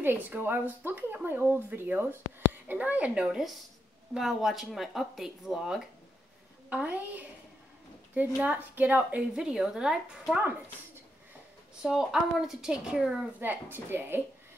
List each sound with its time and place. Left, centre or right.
0.0 s speech: right; by 5.8 s centre
6.7 s speech: centre
9.3 s speech: centre
11.8 s speech: centre
13.4 s speech: right